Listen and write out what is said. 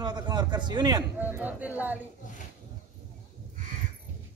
Workers union.